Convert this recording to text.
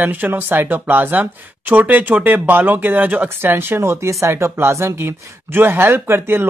Extension of cytoplasm, छोटे छोटे बालों के द्वारा जो एक्सटेंशन होती है साइटोप्लाज्म की, जो हेल्प करती है।